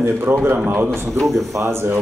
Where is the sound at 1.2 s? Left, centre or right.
Centre.